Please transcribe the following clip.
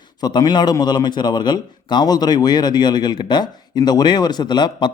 so Tamil Nadu முதலமைச்சர் அவர்கள் காவல்துறை உயர் அதிகாரிகள் கிட்ட இந்த ஒரே வருஷத்தில்